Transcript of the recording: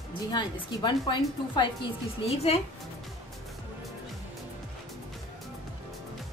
जी हाँ, इसकी 1.25 की इसकी स्लीव्स हैं।